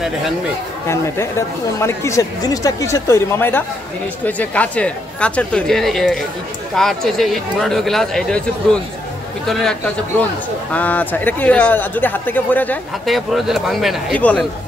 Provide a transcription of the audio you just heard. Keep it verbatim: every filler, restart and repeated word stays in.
এটা handmade. Handmade. এটা মানে কিসের জিনিসটা, কিসের তৈরি মামা এটা? জিনিসটা হচ্ছে কাচের। কাচের তৈরি। কাচ হচ্ছে ইট মোড়ানো গ্লাস, এটা হচ্ছে ব্রোঞ্জ, পিতলের একটা হচ্ছে ব্রোঞ্জ। আচ্ছা, এটা কি যদি হাত থেকে পড়ে যায়? হাত থেকে পড়ে দিলে ভাঙবে না। কি বলেন?